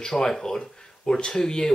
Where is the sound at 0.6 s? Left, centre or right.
Left.